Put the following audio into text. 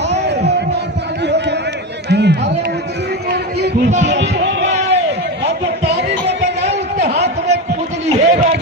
अरे उजली मुर्गी काली हो गए और जो ताली न बजाए उसके हाथ में खुजली। एक बार।